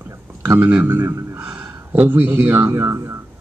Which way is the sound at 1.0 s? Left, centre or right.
Right.